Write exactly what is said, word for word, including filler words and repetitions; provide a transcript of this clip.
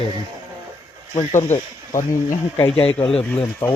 เบื้องต้นก็ตอนนี้ยังไก่ใหญ่ก็เริ่มเริ่มโต